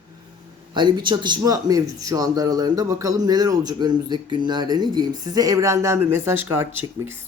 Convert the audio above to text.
Hani bir çatışma mevcut şu anda aralarında. Bakalım neler olacak önümüzdeki günlerde, ne diyeyim. Size evrenden bir mesaj kartı çekmek istiyorum.